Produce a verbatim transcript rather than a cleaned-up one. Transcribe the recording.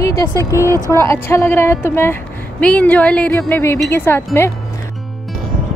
जैसे कि थोड़ा अच्छा लग रहा है तो मैं भी इंजॉय ले रही हूँ अपने बेबी के साथ में।